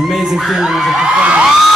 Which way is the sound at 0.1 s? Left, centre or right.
Centre.